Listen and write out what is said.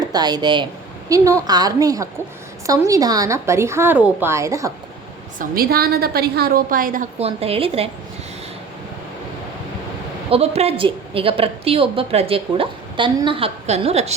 ಇದೆ. ಇನ್ನು ಆರನೇ ಹಕ್ಕು ಸಂವಿಧಾನ ಪರಿಹಾರೋಪಾಯದ ಹಕ್ಕು. ಸಂವಿಧಾನದ ಪರಿಹಾರೋಪಾಯದ ಹಕ್ಕು ಅಂತ ಹೇಳಿದರೆ, ಒಬ್ಬ ಪ್ರಜೆ, ಈಗ ಪ್ರತಿಯೊಬ್ಬ ಪ್ರಜೆ ಕೂಡ ತನ್ನ ಹಕ್ಕನ್ನು.